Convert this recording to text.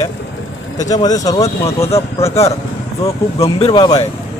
त्याच्यामध्ये सर्वात महत्त्वाचा प्रकार जो खूप गंभीर बाब आहे.